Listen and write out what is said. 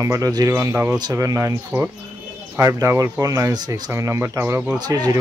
নাম্বারটা 01779454496। আমি নাম্বারটা আবারও বলছি, 0।